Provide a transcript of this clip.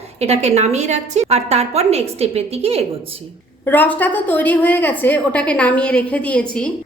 এটাকে নামিয়ে রাখছি আর তারপর নেক্সট স্টেপের দিকে এগোচ্ছি। রসটা তো তৈরি হয়ে গেছে, ওটাকে নামিয়ে রেখে দিয়েছি।